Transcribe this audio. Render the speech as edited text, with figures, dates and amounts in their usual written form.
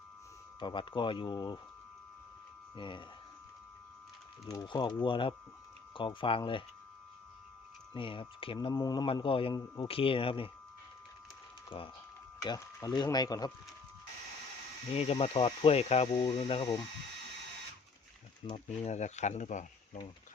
ประวัติก็อยู่ นี่ อยู่คอกวัวนะครับ กองฟางเลย นี่ครับเข็มน้ำมันก็ยังโอเคนะครับนี่ ก็เดี๋ยวมาลื้อข้างในก่อนครับ นี่จะมาถอดถ้วยคาบูนะครับผม น็อตนี้น่าจะขันหรือเปล่าลอง